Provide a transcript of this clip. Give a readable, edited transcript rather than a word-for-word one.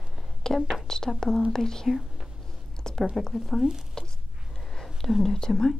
Get bunched up a little bit here. It's perfectly fine. Just don't do too much.